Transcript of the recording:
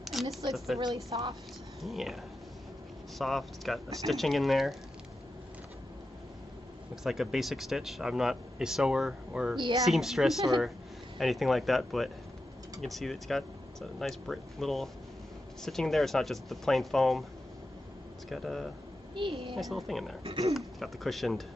And this looks really soft. Yeah. Soft. It's got a stitching in there. Looks like a basic stitch. I'm not a sewer or seamstress or anything like that, but you can see it's got a nice little stitching in there. It's not just the plain foam. It's got a nice little thing in there. It's got the cushioned